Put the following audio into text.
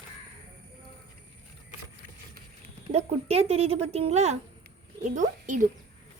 இந்த குட்டியாக தெரியுது பார்த்தீங்களா? இதுவும் இதுவும்.